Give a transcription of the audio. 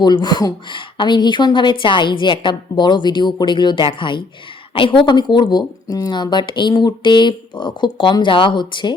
বলবো, আমি ভীষণভাবে চাই যে একটা বড় ভিডিও করে এগুলো দেখাই। I hope আমি করব, বাট এই মুহূর্তে খুব কম যাওয়া হচ্ছে।